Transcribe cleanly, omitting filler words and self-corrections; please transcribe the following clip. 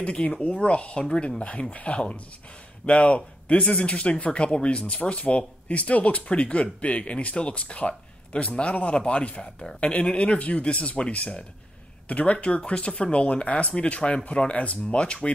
To gain over 109 pounds. Now, this is interesting for a couple reasons. First of all, he still looks pretty good, big, and he still looks cut. There's not a lot of body fat there. And in an interview, this is what he said. The director, Christopher Nolan, asked me to try and put on as much weight